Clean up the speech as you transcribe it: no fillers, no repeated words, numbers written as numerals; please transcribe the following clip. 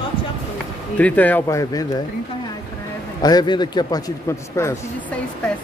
R$ 30 para revenda, é? R$ 30 para revenda. A revenda aqui a partir de quantas peças? A partir de 6 peças.